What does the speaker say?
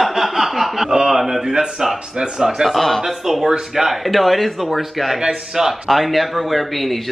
Oh no, dude, that sucks. That sucks. That's the worst guy. No, it is the worst guy. That guy sucks. I never wear beanies.